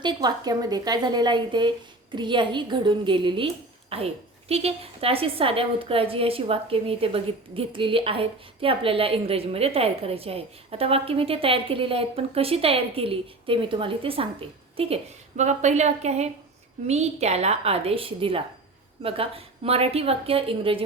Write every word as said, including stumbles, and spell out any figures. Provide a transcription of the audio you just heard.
प्रत्येक वाक्यामध्ये काय झालेलं आहे इथे? क्रिया ही घडून गेलेली आहे. ठीक आहे. तर अशी साध्या भूतकाळाची अशी वाक्य मी इथे बघित घेतलेली आहेत, ती आपल्याला इंग्रजीमध्ये तयार करायची आहे. आता वाक्य मी ते तयार केलेले आहेत, पण कशी तयार केली ते मी तुम्हाला इथे सांगते. ठीक आहे. बघा, पहिलं वाक्य आहे, मी त्याला आदेश दिला. बघा, मराठी वाक्य इंग्रजी.